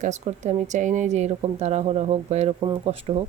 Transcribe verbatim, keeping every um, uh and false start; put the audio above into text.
কাজ করতে আমি চাই নাই যে এরকম তাড়াহুড়া হোক বা এরকম কষ্ট হোক।